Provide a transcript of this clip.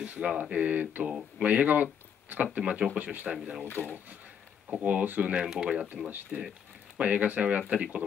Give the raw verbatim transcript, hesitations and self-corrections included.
ですが、えーとまあ、映画を使って町おこしをしたいみたいなことをここ数年僕はやってまして、まあ、映画祭をやったり子ど